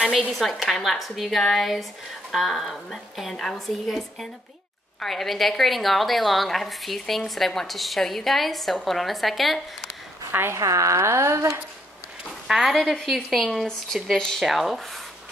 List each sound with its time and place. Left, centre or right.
0.3 s a woman's voice: centre
5.0 s a woman's voice: centre
10.3 s speech: right
10.6 s speech: right
12.4 s a woman's voice: centre